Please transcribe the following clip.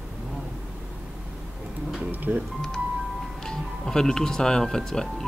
Ok. En fait, le tour, ça sert à rien en fait. Ouais.